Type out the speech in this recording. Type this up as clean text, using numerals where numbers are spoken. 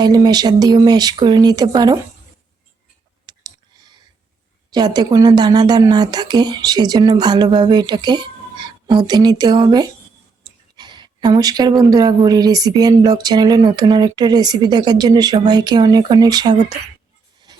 চাইলে ম্যাশার দিয়েও ম্যাশ করে নিতে পারো, যাতে কোনো দানাদার না থাকে, সেজন্য ভালোভাবে এটাকে মথে নিতে হবে। নমস্কার বন্ধুরা, গৌরী recipe and blog চ্যানেলে নতুন আরেকটা রেসিপি দেখার জন্য সবাইকে অনেক অনেক স্বাগত।